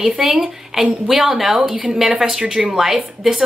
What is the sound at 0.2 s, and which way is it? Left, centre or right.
A woman's voice, centre.